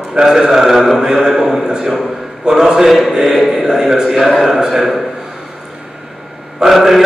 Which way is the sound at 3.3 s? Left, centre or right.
Centre.